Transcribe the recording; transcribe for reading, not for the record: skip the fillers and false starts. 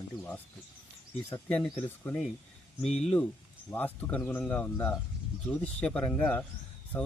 వాస్తు. ఈ సత్యాన్ని తెలుసుకొని మీ ఇల్లు వాస్తుకు అనుగుణంగా ఉందా, జ్యోతిష్యపరంగా.